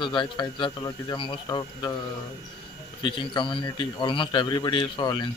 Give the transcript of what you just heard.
जायत फायदो जातलो, कित्याक most of the fishing community, almost everybody is for.